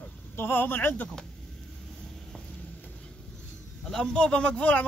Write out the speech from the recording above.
طفوه من عندكم. الأنبوبة مقفولة.